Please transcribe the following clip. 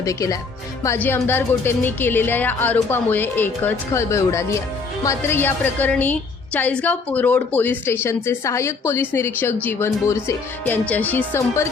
केलाय. माजी आमदार गोटेंनी केलेल्या या आरोपामुळे एकच खळबळ उडाली आहे. मात्र या प्रकरणी चाळीसगाव रोड पोलीस स्टेशनचे सहाय्यक पोलीस निरीक्षक जीवन बोरसे यांच्याशी संपर्क.